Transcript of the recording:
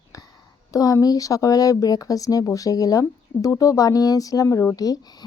তো আমি সকালবেলায় ব্রেকফাস্ট নিয়ে বসে গেলাম। দুটো বানিয়েছিলাম রুটি।